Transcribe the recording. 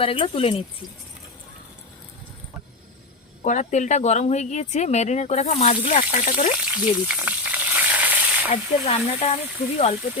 এবার এগুলো তুলে নিচ্ছি। কড়ার তেলটা গরম হয়ে গিয়েছে, ম্যারিনেট করে রাখা মাছগুলো একটা একটা করে দিয়ে দিচ্ছি। আজকের রান্নাটা আমি খুবই অল্প।